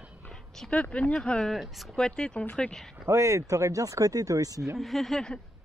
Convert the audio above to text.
Qui peuvent venir squatter ton truc. Ouais, t'aurais bien squatté toi aussi, hein.